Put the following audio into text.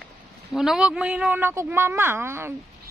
Manawag mahinaw na kog mama.